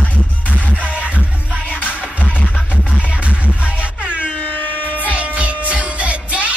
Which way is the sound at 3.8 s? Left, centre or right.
Right.